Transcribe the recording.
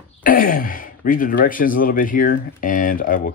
Read the directions a little bit here, and I will